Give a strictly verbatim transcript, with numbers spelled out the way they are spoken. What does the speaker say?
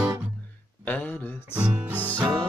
And it's so.